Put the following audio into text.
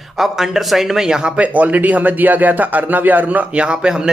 अब अंडरसाइंड में यहाँ पे ऑलरेडी हमें दिया गया था अर्नव या अरुणा, यहाँ पे हमने